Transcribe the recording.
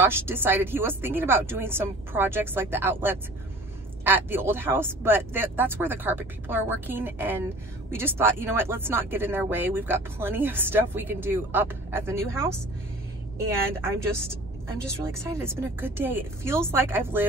Josh decided he was thinking about doing some projects like the outlets at the old house, but that's where the carpet people are working, and we just thought, you know what, let's not get in their way. We've got plenty of stuff we can do up at the new house, and I'm just really excited. It's been a good day. It feels like I've lived